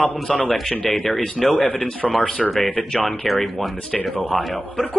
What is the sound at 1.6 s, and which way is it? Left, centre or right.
Speech, centre.